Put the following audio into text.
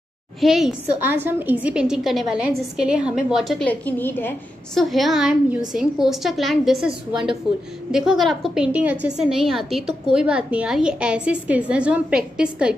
हे सो आज हम easy painting करने वाले हैं जिसके लिए हमें वाटर कलर की नीड है। So here I am using Poster colour and this is wonderful. देखो, अगर आपको पेंटिंग अच्छे से नहीं आती तो कोई बात नहीं यार, ये ऐसी स्किल्स हैं जो हम प्रैक्टिस करके।